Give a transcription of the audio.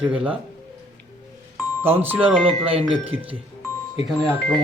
বেলা councillor Alok রায়ের নেতৃত্বে এখানে আক্রমণ।